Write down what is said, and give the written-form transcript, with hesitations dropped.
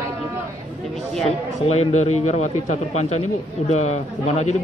Lagi. Demikian. Selain dari Wirawati Catur Panca ini Bu, udah kemana aja Bu?